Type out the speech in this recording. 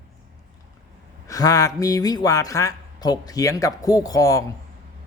หากมีวิวาทะถกเถียงกับคู่ครอง